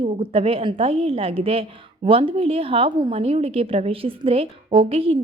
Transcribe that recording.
ಹೋಗುತ್ತವೆ ಅಂತ ಹೇಳಲಾಗಿದೆ. ಒಂದು ವೇಳೆ ಹಾವು ಮನೆಯೊಳಗೆ ಪ್ರವೇಶಿಸಿದ್ರೆ ಹೊಗೆಯಿಂದ.